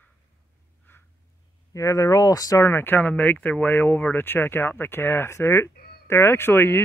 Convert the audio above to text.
Yeah, they're all starting to kind of make their way over to check out the calf. They're actually